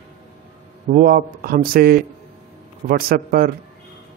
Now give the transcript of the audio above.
वो आप हमसे व्हाट्सएप पर।